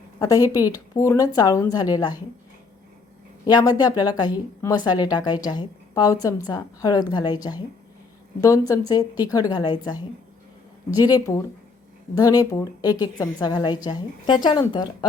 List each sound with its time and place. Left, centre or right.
0.2 s a woman's voice: centre
3.4 s a woman's voice: centre